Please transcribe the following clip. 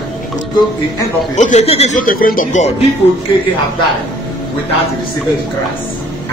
He end up in Okay, Okeke is not a friend of God. If Okeke have died without receiving Christ.